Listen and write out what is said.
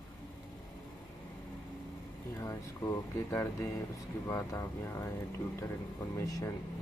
यहाँ इसको ओके कर दें। उसके बाद आप यहाँ है ट्विटर इंफॉर्मेशन।